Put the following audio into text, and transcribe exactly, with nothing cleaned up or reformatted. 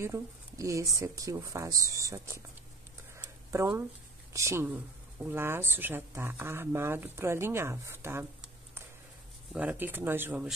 E esse aqui eu faço isso aqui, ó. Prontinho. O laço já tá armado pro alinhavo, tá? Agora, o que que nós vamos